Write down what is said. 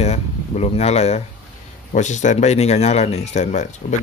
Ya, belum nyala ya. Posisi standby ini nggak nyala nih, standby. Coba.